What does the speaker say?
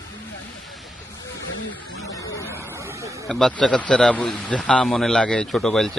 বাচ্চা কাচ্চারা যা মনে লাগে ছোট বাচ্চা।